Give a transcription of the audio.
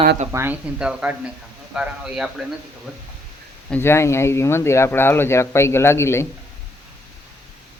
તો પણ અહીંથી તો કાઢી નાખ્યા, શું કારણ હોય એ આપણે નથી ખબર. જ્યાં અહીંયા આવી મંદિર, આપણે હાલો જરાક પૈગે લાગી લઈ.